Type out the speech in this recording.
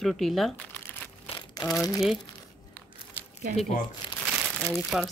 फ्रूटिला और ये ठीक है, ये।